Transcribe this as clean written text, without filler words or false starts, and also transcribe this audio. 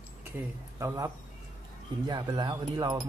โอเค เรารับ หินหยาบไปแล้ววันนี้เรา